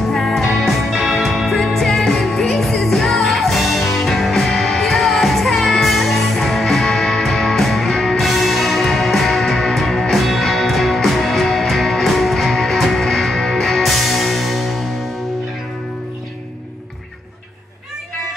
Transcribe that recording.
Past. Pretending peace is your task.